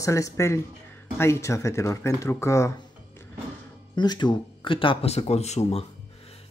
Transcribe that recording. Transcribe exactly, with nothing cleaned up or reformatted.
Să le speli aici, fetelor, pentru că nu știu cât apă să consumă.